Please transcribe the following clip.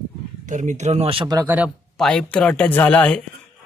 तर मित्रांनो, अशा प्रकारे पाईप तर अटॅच झाला आहे.